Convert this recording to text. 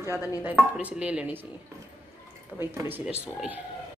ज़्यादा नींद आई तो थोड़ी सी ले लेनी चाहिए। तो भाई थोड़ी सी देर सो गई।